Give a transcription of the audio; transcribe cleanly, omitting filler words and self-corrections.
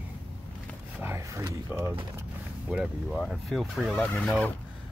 Fly free, bug. Whatever you are. And feel free to let me know.